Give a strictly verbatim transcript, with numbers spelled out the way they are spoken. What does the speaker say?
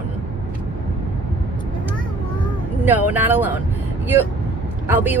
You're not alone. No, not alone. You, I'll be